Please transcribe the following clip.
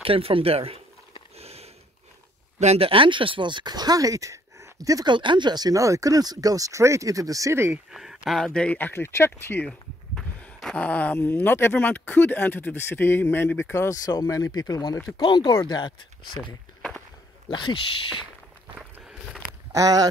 Came from there. Then the entrance was quite difficult entrance, you know, you couldn't go straight into the city. They actually checked you. Not everyone could enter to the city, mainly because so many people wanted to conquer that city. Lachish.